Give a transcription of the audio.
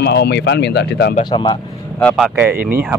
Sama Om Ivan minta ditambah sama pakai ini.